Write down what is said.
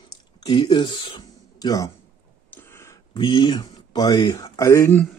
Die ist, ja, wie bei allen